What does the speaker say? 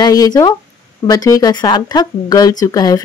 ये जो बथुए का साग था गल चुका है।